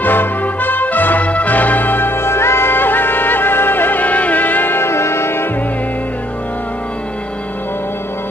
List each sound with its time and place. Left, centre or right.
0.0 s brass instrument: left